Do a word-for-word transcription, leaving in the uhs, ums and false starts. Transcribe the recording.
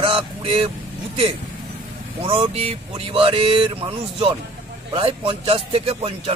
কুড়ে বুথে পনেরোটি পরিবারের মানুষজন প্রায় পঞ্চাশ থেকে পঞ্চান্ন।